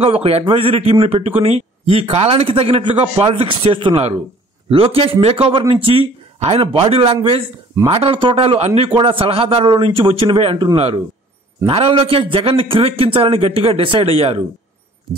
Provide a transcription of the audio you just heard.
ఒక అడ్వైజరీ టీంను పెట్టుకుని ఈ కాలానికి తగినట్లుగా పాలిటిక్స్ చేస్తున్నారు. లోకేష్ మేకోవర్ నుంచి ఆయన బాడీ లాంగ్వేజ్, మాటల తోటాలు అన్నీ కూడా సలహాదారుల నుంచి వచ్చినవే అంటున్నారు. నారా లోకేష్ జగన్ ని కిర్రెక్కించాలని గట్టిగా డిసైడ్ అయ్యారు.